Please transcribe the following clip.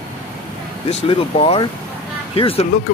This little bar. Here's the look of